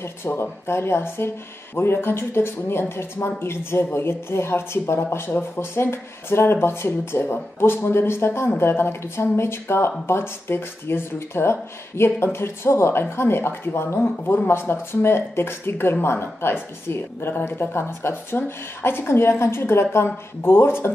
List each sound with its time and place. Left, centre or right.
0.0 s speech: left